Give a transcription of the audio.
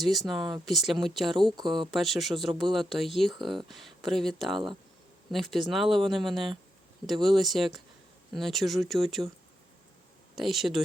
Звісно, після миття рук, перше, що зробила, то їх привітала. Не впізнали вони мене, дивилися, як на чужу тьотю. Та й ще досі.